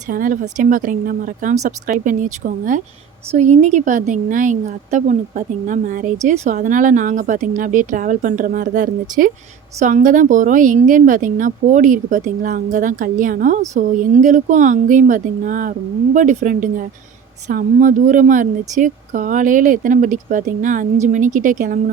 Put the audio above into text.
சேனலை first time பார்க்குறீங்கன்னா மறக்காமல் சப்ஸ்கிரைப் பண்ணி வச்சுக்கோங்க. ஸோ இன்றைக்கி பார்த்தீங்கன்னா எங்கள் அத்தை பொண்ணுக்கு பார்த்தீங்கன்னா மேரேஜ். ஸோ அதனால் நாங்கள் பார்த்தீங்கன்னா அப்படியே ட்ராவல் பண்ணுற மாதிரி தான் இருந்துச்சு. ஸோ அங்கே தான் போகிறோம். எங்கேன்னு பார்த்தீங்கன்னா போடி இருக்குது பார்த்தீங்களா, அங்கே தான் கல்யாணம். ஸோ எங்களுக்கும் அங்கேயும் பார்த்தீங்கன்னா ரொம்ப டிஃப்ரெண்ட்டுங்க, செம்ம தூரமாக இருந்துச்சு. காலையில் எத்தனை மணிக்கு பார்த்தீங்கன்னா 5 மணிக்கிட்ட கிளம்புனோம்.